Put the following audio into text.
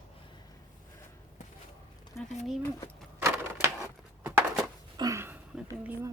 มาทางนี้มั่ง มาทางนี้มั่ง